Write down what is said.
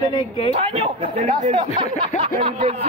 Coño!